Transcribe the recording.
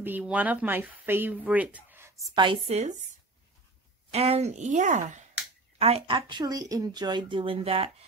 Be one of my favorite spices. And yeah, I actually enjoy doing that.